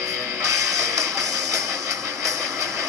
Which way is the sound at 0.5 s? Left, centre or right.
Right.